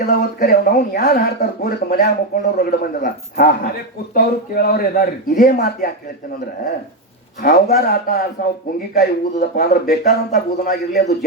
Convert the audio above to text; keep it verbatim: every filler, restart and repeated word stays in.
ಅದಾವತ್ ಕರೆ ಅವ್ನು ಅವ್ನು ಯಾರು ಹಾಡ್ತಾರ ತೋರಿತ ಮನ್ಯಾಗ ಮಕ್ಕೊಂಡವ್ರು ರಗಡ ಮಂದಿ ಅದ. ಹಾ ಹಾ. ಅದೇ ಕೂತವ್ರು ಕೇಳೋರು ಎದಾರ್ರಿ. ಇದೇ ಮಾತು ಯಾಕೆ ಹೇಳ್ತೇನಂದ್ರ, ಹಾವುಗಾರ ಆಟ ಆಡ್ಸಾವ್ ಪುಂಗಿಕಾಯಿ ಊದದಪ್ಪ ಅಂದ್ರೆ ಬೇಕಾದಂತ ಊದನಾಗಿರ್ಲಿ ಅದು.